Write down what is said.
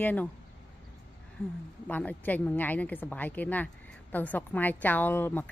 នោះបានឲ្យចេញមួយថ្ងៃហ្នឹងគេសប្បាយគេណាស់ទៅស្រុកខ្មែរចោលមួយ។